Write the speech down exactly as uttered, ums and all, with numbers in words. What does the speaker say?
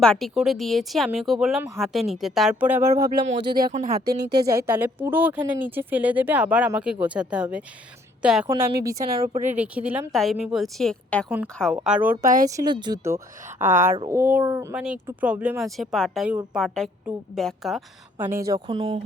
বাটি করে দিয়েছি, আমি ওকে বললাম হাতে নিতে, তারপরে আবার ভাবলাম ও যদি এখন হাতে নিতে যায় তাহলে পুরো ওখানে নিচে ফেলে দেবে, আবার আমাকে গোছাতে হবে। তো এখন আমি বিছানার ওপরে রেখে দিলাম, তাই আমি বলছি এখন খাও। আর ওর পায়ে ছিল জুতো, আর ওর মানে একটু প্রবলেম আছে পাটায়, ওর পাটা একটু ব্যাকা, মানে যখন ও।